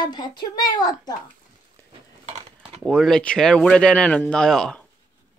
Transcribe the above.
배트맨 왔다. 원래 제일 오래된 애는 나야.